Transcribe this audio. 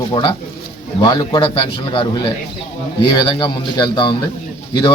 కూడా వాళ్ళు కూడా పెన్షన్లకు అర్హులే. ఈ విధంగా ముందుకు వెళ్తూ ఉంది. ఇది.